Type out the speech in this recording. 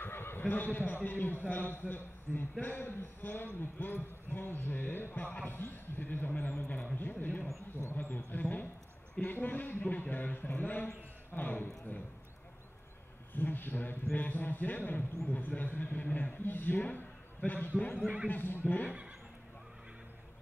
Présenté par Elio Sals, c'est Alison de Franget par Apsis, qui fait désormais la monte dans la région. D'ailleurs, Apsis aura de Tréban et Auré du Bocage par Lights Out. Souche de la QPS ancienne, on retrouve sous la ceinture mère Isio, Fatito, Montesindo.